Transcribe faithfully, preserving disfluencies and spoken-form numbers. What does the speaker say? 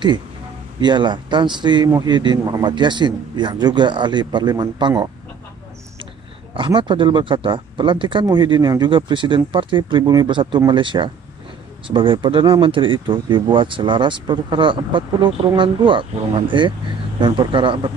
Ialah Tan Sri Muhyiddin Muhammad Yassin yang juga ahli Parlimen Pangkor. Ahmad Fadil berkata, pelantikan Muhyiddin yang juga Presiden Parti Pribumi Bersatu Malaysia sebagai Perdana Menteri itu dibuat selaras Perkara empat puluh kurungan dua kurungan A dan Perkara empat.